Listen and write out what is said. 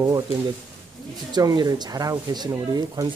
또 이제 뒷정리를 잘하고 계시는 우리.